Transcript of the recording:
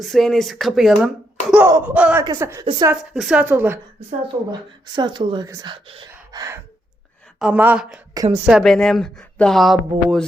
Isıyı en iyisi kapayalım. Oh, arkadaşlar ısat, ısat oldu. Isat oldu. Isat oldu arkadaşlar. Ama kimse benim daha bu.